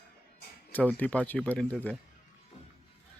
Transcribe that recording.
चौथी पाचवीपर्यंतच आहे.